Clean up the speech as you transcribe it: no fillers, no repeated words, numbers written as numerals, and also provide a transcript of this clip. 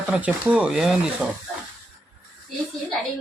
చెప్పు, ఏమేమి తీసావు? తీసి రెడీ.